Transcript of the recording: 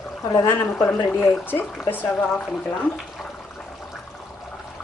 அவ்வளோதான், நம்ம குழம்பு ரெடி ஆயிடுச்சு. இப்போ ஸ்டவ் ஆஃப் பண்ணிக்கலாம்.